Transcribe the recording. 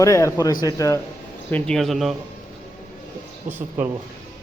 এরপরে সেটা পেন্টিংয়ের জন্য প্রস্তুত করব।